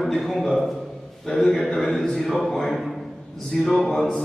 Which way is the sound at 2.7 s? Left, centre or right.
Centre.